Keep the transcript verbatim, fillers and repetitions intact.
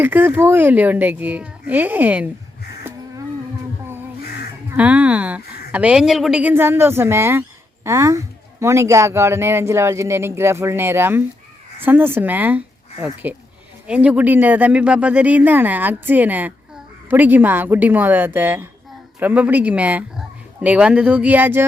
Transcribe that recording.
இருக்குது போயில்லையோ இன்றைக்கு? ஏன்? ஆ, அப்போ ஏஞ்சல் குட்டிக்கும் சந்தோஷமே. ஆ, மோனிகா அக்காவோட நேரம் சில வழிச்சுட்டு நிற்கிற ஃபுல் நேரம் சந்தோஷமே. ஓகே, ஏஞ்சல் குட்டின்ற தம்பி பாப்பா தெரியும் தானே? அக்ஷயனை பிடிக்குமா? குட்டி மோதகத்தை ரொம்ப பிடிக்குமே. இன்றைக்கு வந்து தூக்கியாச்சோ.